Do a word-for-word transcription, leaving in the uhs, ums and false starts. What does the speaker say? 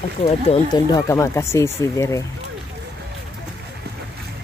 Ako ato untong duha ka mga kasisi dire.